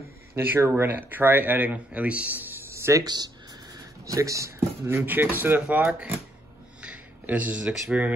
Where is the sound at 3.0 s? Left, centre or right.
Right.